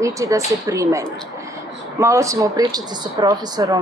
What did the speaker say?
Niti da se primeni. Malo ćemo pričati sa profesorom.